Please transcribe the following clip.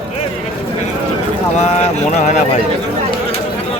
আমার মনে হয় না ভাই।